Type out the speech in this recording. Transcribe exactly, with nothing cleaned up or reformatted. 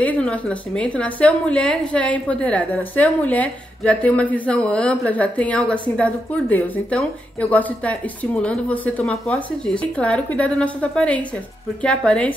Desde o nosso nascimento, nasceu mulher, já é empoderada. Nasceu mulher, já tem uma visão ampla, já tem algo assim dado por Deus. Então, eu gosto de estar estimulando você a tomar posse disso. E, claro, cuidar das nossas aparências, porque a aparência